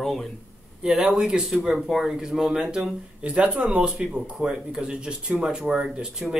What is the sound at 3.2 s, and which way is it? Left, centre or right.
Speech, right.